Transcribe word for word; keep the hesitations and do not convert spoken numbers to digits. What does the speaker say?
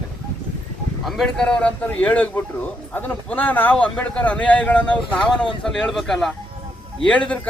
ಅಂಬೇಡ್ಕರ್ ಅವರಂತವ್ರು ಹೇಳೋಗ್ಬಿಟ್ರು. ಅದನ್ನು ಪುನಃ ನಾವು ಅಂಬೇಡ್ಕರ್ ಅನುಯಾಯಿಗಳನ್ನ ಅವ್ರು ನಾವನ್ನ ಒಂದ್ಸಲ ಹೇಳ್ಬೇಕಲ್ಲ, ಹೇಳಿದ್ರ.